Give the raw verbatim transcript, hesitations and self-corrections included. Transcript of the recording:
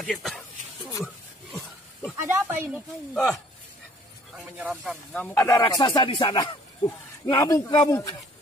Ada apa ini? Ah, Yang menyeramkan. Ngamuk. Ada raksasa di sana. Ngamuk-ngamuk.